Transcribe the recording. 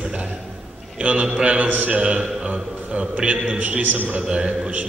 Sampradaya. И он отправился к преданным Шри Сампрадая, к очень